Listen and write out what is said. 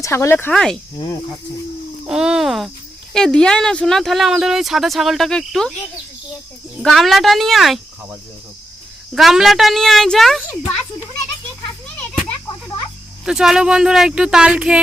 ছাগলে খায়? খাচ্ছে। ও এ দিয়াই না শোনা, তাহলে আমাদের ওই সাদা ছাগলটাকে একটু গামলাটা নিয়ে আয়, গামলাটা নিয়ে আয় যা। তো চলো বন্ধুরা একটু তাল খেয়ে।